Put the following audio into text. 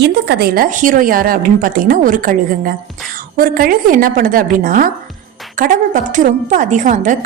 இந்த கதையில ஹீரோ யாரு அப்படின்னு பார்த்தீங்கன்னா ஒரு கழுகுங்க. ஒரு கழுகு என்ன பண்ணுது அப்படின்னா, கடவுள் பக்தி ரொம்ப அதிகம் அந்த.